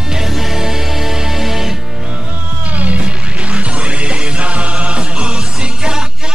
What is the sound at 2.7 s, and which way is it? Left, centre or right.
Music, right.